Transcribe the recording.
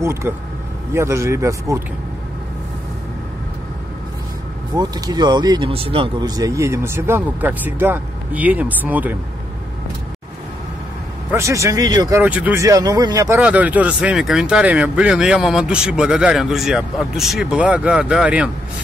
Куртках. Я даже, ребят, в куртке. Вот такие дела. Едем на Седанку, друзья. Едем на Седанку, как всегда. Едем, смотрим. В прошедшем видео, короче, друзья, ну вы меня порадовали тоже своими комментариями. Блин, я вам от души благодарен, друзья. От души благодарен.